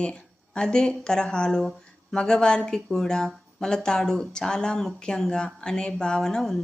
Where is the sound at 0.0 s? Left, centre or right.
Centre.